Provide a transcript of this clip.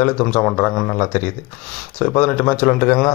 துவம்சம் பண்ணுறாங்கன்னு நல்லா தெரியுது. So 18 match விளாண்டுருக்காங்க.